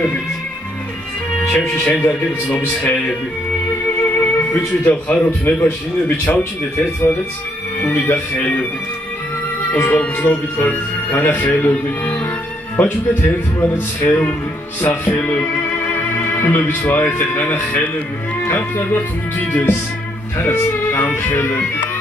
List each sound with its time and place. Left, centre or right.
1.9 s speech: left
4.0 s music: left
4.6 s speech: left
9.7 s speech: left
14.8 s music: left
17.2 s speech: left